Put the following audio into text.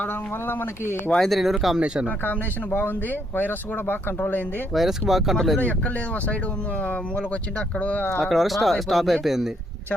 వల్ల మనకి వాయింద్ర ఇన్నూరు కాంబినేషన్ బాగుంది. వైరస్ కూడా బాగా కంట్రోల్ అయింది. వైరస్ బాగా కంట్రోల్ అయింది. ఎక్కడ లేదు, సైడ్ మూలకు వచ్చింటే అక్కడ వరకు స్టాప్ అయిపోయింది.